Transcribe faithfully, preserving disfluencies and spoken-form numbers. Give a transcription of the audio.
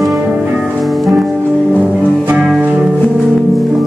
(no speech)